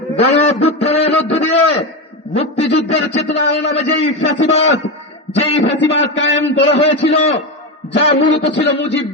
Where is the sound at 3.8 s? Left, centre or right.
Left.